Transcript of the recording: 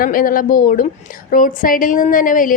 എന്നുള്ള ബോർഡും റോഡ് സൈഡിൽ നിന്ന് തന്നെ വലിയ.